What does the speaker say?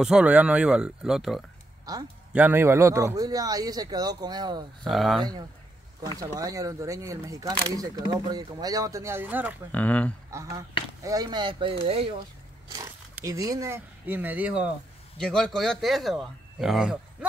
Solo, ya no iba el otro. ¿Ah? Ya no iba el otro. No, William ahí se quedó con esos salvadoreños. Con el salvadoreño, el hondureño y el mexicano ahí se quedó, porque como ella no tenía dinero, pues. Ajá. Ella ahí me despedí de ellos. Y vine y me dijo, llegó el coyote ese, va. Y me dijo, no,